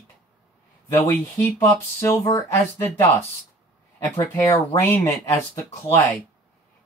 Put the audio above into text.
Though he heap up silver as the dust, and prepare raiment as the clay.